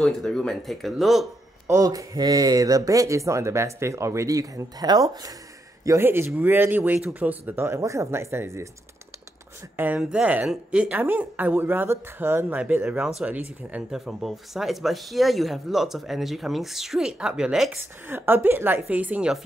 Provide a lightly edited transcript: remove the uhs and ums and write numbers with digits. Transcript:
Go into the room and take a look. Okay, the bed is not in the best place already, you can tell. Your head is really way too close to the door. And what kind of nightstand is this? And then, I mean, I would rather turn my bed around so at least you can enter from both sides. But here you have lots of energy coming straight up your legs, a bit like facing your feet.